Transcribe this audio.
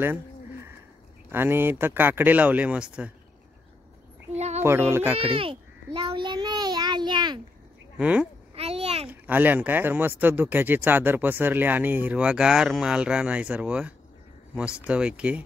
आणि इथं काकडी लावले मस्त, पडवल काकडी. लावल्या नाही, आल्या. हम्म? आल्या. आल्यान काय? तर मस्त धुक्याची चादर पसरली आणि हिरवागार मालरान आहे सर्व मस्त पैकी.